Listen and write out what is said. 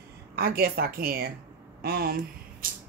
I guess I can.